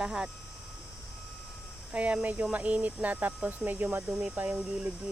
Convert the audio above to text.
Lahat. Kaya medyo mainit na tapos medyo madumi pa yung gilid-gilid.